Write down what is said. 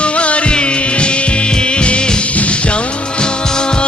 আরে।